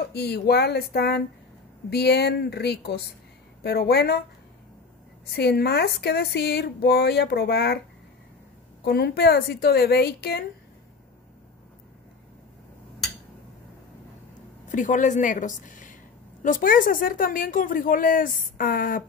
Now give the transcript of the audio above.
Y igual están bien ricos. Pero bueno, sin más que decir, voy a probar con un pedacito de bacon, frijoles negros. Los puedes hacer también con frijoles.